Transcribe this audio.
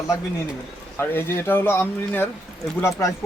লাগবে নিয়ে নেবেন। আর এই যে এটা হলো আমরিনের, এগুলা প্রাইস।